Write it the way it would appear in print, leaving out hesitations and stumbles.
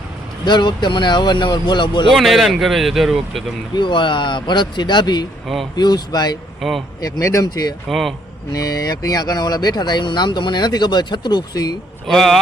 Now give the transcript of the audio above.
દર વખતે મને અવારનવાર બોલાવ બોલાવ. કોણ હેરાન કરે છે દર વખતે તમને? ભરતસિંહ ડાભી, પિયુષભાઈ, એક મેડમ છે ને એક અહીંયા કને ઓલા બેઠા હતા, એનું નામ તો મને નથી ખબર, છત્રુસિંહ.